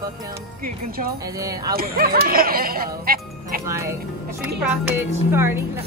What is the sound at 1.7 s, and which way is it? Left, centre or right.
Speech, right.